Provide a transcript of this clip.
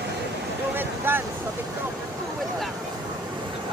Duet dance sa TikTok. Duet dance.